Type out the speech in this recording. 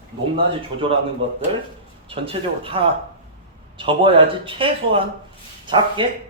높낮이 조절하는 것들 전체적으로 다 접어야지 최소한 작게.